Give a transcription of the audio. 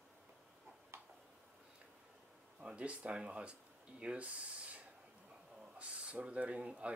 This time I use soldering.